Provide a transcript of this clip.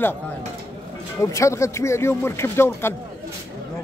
لا. وبشحال غتبيع اليوم الكبده والقلب؟